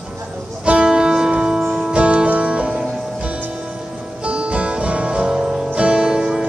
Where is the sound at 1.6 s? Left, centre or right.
Centre.